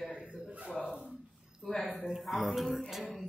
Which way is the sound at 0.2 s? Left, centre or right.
Right.